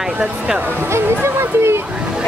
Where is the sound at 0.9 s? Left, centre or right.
Right.